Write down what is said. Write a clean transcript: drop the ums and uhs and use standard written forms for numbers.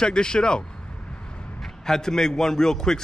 Check this shit out. Had to make one real quick.